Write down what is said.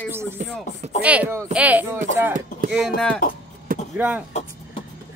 Unión, pero está en la gran.